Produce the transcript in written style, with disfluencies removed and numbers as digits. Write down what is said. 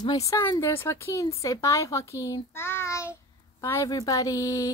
My son, there's Joaquin. Say bye, Joaquin. Bye. Bye, everybody.